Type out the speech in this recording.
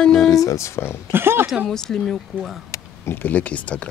No results found. Hata mostly mi ukuwa. Nipeleke Instagram.